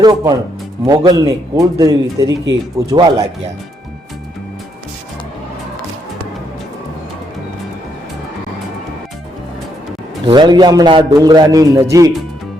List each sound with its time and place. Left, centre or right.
0.0 s a man's voice: centre
10.2 s a man's voice: centre